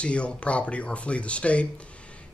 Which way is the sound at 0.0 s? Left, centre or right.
Left.